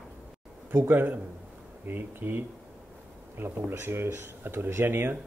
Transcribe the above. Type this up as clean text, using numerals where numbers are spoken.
Aquí la població és heterogènia.